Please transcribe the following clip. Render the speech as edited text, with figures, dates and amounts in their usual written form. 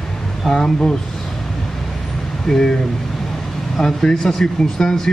A ambos, ante esa circunstancia.